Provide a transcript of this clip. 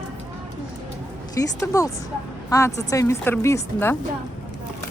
Feastables? А, це цей містер Біст, да? Да.